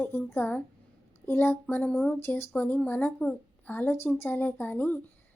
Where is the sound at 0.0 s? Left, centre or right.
Left.